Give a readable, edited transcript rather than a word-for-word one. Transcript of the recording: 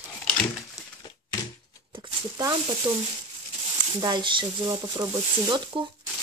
Так, цветам. Потом дальше взяла попробовать селедку.